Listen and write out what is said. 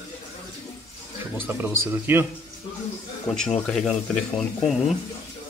Deixa eu mostrar pra vocês aqui, ó. Continua carregando o telefone comum.